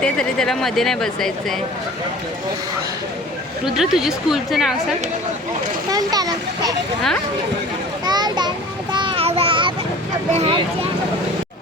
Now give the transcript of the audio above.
ते तरी त्याला मध्ये नाही बसायचं आहे. रुद्र, तुझी स्कूलचं नाव सांग. हा.